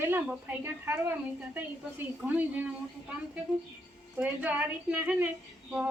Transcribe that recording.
પહેલાં બફાઈ ગયા, ઠારવા મૂક્યા હતા. એ પછી ઘણું ઝીણું મોટું કામ થયું. તો એ જો આ રીતના હે ને.